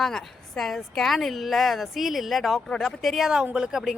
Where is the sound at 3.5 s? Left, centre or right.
Centre.